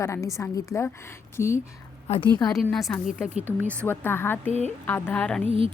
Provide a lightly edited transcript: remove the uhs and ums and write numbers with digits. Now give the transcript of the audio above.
सांगितलं की अधिकारींना सांगितलं की तुम्ही स्वतः ते आधार आणि ई.